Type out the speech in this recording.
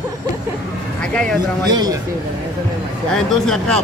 Acá hay otro amor imposible, eso es demasiado. Ah, entonces acá.